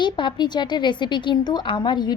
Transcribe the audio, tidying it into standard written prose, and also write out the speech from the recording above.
এই পাপড়ি চাটের রেসিপি কিন্তু আমার।